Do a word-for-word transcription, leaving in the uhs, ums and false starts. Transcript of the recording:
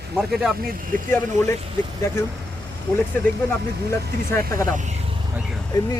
মার্কেটে আপনি দেখতে যাবেন ওলেক্স, দেখেন ওলেক্সে দেখবেন আপনি দু লাখ তিরিশ হাজার টাকা দাম। আচ্ছা। এমনি।